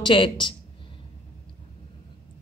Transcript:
It.